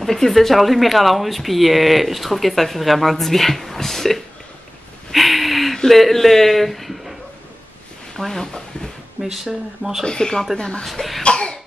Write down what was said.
Fait que c'est ça, j'ai enlevé mes rallonges, puis je trouve que ça fait vraiment du bien. Ouais, non. Mon chat, il s'est planté dans la marche.